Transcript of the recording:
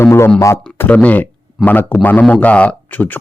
మాత్రమే మనకు మనముగా.